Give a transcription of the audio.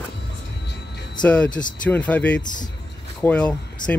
It's just 2 5/8 coil, same